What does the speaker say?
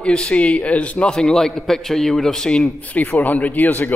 You see is nothing like the picture you would have seen 300-400 years ago.